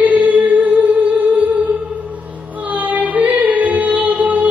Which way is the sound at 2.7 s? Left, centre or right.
Right.